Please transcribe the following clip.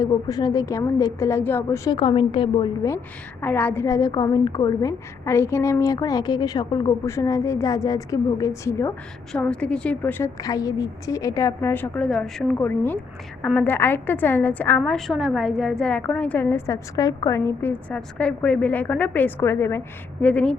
গোপুসোনাদের কেমন দেখতে লাগছে অবশ্যই কমেন্টে বলবেন, আর রাধে রাধে কমেন্ট করবেন। আর এখানে আমি এখন একে একে সকল গোপুসোনাদের যা যা আজকে ভোগে ছিল সমস্ত কিছুই প্রসাদ খাইয়ে দিচ্ছি। এটা আপনারা সকলে দর্শন করে নিন। আমাদের আরেকটা চ্যানেল আছে আমার সোনা ভাই, যারা যারা এখনও এই চ্যানেলে সাবস্ক্রাইব করেনি প্লিজ সাবস্ক্রাইব করে বেল আইকনটা প্রেস করে দেবেন, যাতে।